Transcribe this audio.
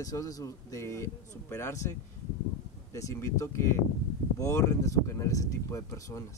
Deseos de superarse, les invito a que borren de su canal ese tipo de personas.